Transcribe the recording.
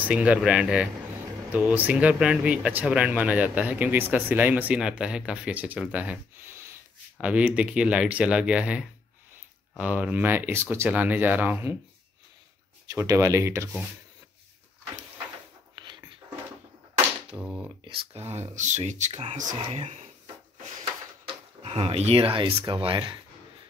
Singer brand है। तो singer brand भी अच्छा ब्रांड माना जाता है क्योंकि इसका सिलाई मशीन आता है, काफ़ी अच्छा चलता है। अभी देखिए लाइट चला गया है और मैं इसको चलाने जा रहा हूँ छोटे वाले हीटर को। तो इसका स्विच कहाँ से है? हाँ, ये रहा इसका वायर।